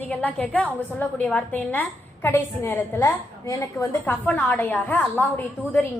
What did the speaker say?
எல்லாம் கேட்க அவங்க சொல்லக்கூடிய வார்த்தை என்ன? கடைசி நேரத்துல எனக்கு வந்து கஃன் ஆடையாக அல்லாஹ்வுடைய தூதரின்